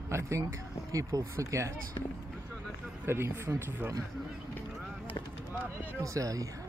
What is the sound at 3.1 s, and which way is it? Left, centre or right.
Speech, right.